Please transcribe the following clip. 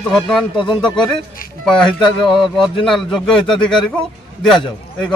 ଘଟଣା ତଦନ୍ତ କରି ଅରିଜିନାଲ ଯୋଗ୍ୟ ହିତାଧିକାରୀକୁ ଦିଆଯାଉ। ଏଇ।